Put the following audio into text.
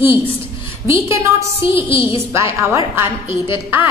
Yeast. We cannot see yeast by our unaided eye.